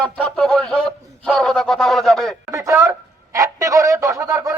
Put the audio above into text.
ছাত্র পরিষদ সর্বদা কথা বলে যাবে। বিচার একটি করে 10,000 করে।